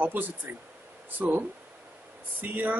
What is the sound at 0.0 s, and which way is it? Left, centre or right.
Speech, right.